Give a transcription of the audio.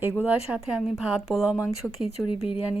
এগুলোর সাথে আমি ভাত, পোলাও, মাংস, খিচুড়ি, বিরিয়ানি।